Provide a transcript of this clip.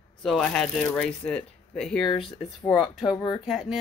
So I had to erase it. But it's for October Catknit.